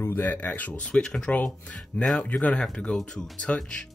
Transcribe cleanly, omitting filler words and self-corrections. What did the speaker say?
Through that actual switch control. Now you're gonna have to go to touch.